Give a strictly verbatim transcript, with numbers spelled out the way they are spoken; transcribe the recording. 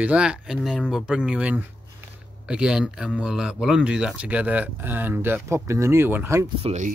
Do that, and then we'll bring you in again, and we'll uh, we'll undo that together and uh, pop in the new one. Hopefully.